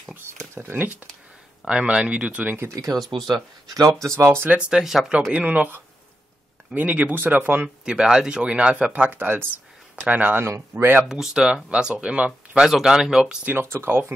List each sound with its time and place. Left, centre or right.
0.6 s speech: right
1.7 s speech: centre
2.7 s speech: right
4.5 s speech: centre
5.3 s speech: right
7.6 s speech: centre
10.4 s speech: right
11.1 s speech: centre
12.6 s speech: centre
13.5 s speech: right